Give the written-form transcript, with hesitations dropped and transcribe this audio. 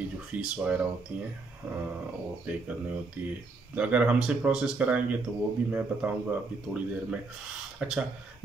जो फीस वगैरह होती हैं वो पे करनी होती है। अगर हमसे प्रोसेस कराएंगे तो वो भी मैं बताऊंगा अभी थोड़ी देर में। अच्छा।